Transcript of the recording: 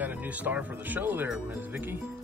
Got a new star for the show there, Miss Vicky.